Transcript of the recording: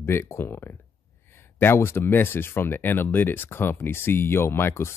Bitcoin. That was the message from the analytics company CEO Michael